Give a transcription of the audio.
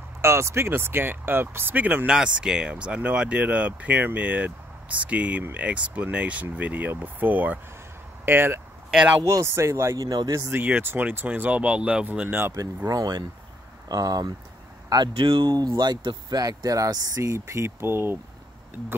Speaking of not scams, I know I did a pyramid scheme explanation video before, and I will say, like, you know, this is the year 2020. It's all about leveling up and growing. I do like the fact that I see people